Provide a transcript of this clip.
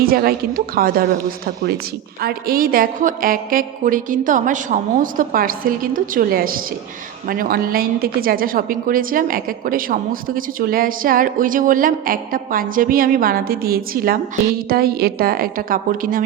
জায়গায় কিন্তু খাওয়া দাওয়ার ব্যবস্থা করেছি। আর এই দেখো এক এক করে কিন্তু আমার সমস্ত পার্সেল কিন্তু চলে আসছে, মানে অনলাইন থেকে যা যা শপিং করেছিলাম এক এক করে সমস্ত কিছু চলে আসছে। আর ওই যে বললাম একটা পাঞ্জাবি আমি বানাতে দিয়েছিলাম, এইটাই এটা একটা কাপড় কিনে আমি।